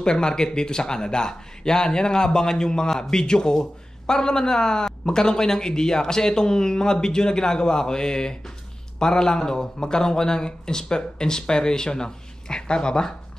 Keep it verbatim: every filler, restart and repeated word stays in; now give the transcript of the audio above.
Supermarket dito sa Canada. Yan, yan ang abangan yung mga video ko para naman na magkaroon kayo ng ideya. Kasi itong mga video na ginagawa ko eh para lang ano, magkaroon ko ng insp- inspiration na. Eh, tama ba?